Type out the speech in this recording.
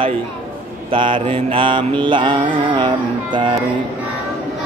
তার নাম লাম, তার।